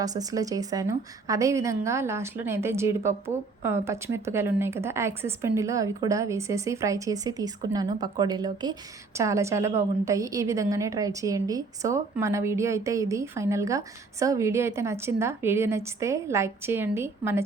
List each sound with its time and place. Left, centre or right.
0.0 s a woman's voice: centre